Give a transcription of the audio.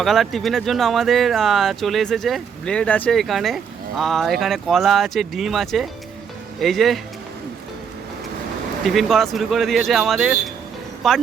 সকালের টিফিনের জন্য আমাদের চলে এসেছে। ব্রেড আছে এখানে, আর এখানে কলা আছে, ডিম আছে। এই যে টিফিন করা শুরু করে দিয়েছে আমাদের।